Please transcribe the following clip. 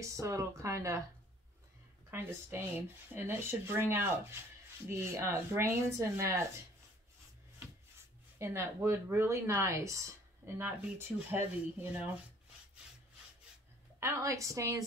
Subtle kind of stain, and it should bring out the grains in that wood really nice and not be too heavy, you know. I don't like stains.